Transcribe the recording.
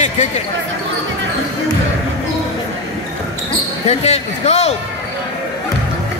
Kick it. Kick it. Let's go.